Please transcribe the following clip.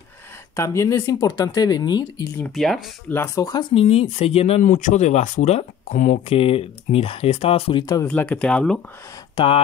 También es importante venir y limpiar. Las hojas mini se llenan mucho de basura, como que, mira, esta basurita es la que te hablo. Está